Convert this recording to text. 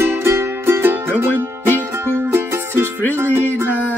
And when he puts his frilly